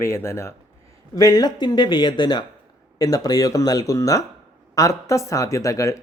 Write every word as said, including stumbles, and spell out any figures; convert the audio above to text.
വേദന. വെള്ളത്തിന്റെ വേദന എന്ന പ്രയോഗം നൽകുന്ന അർത്ഥസാധ്യതകൾ.